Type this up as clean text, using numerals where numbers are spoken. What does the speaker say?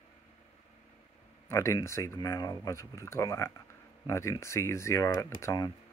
I didn't see the mirror, otherwise I would have got that. And I didn't see zero at the time.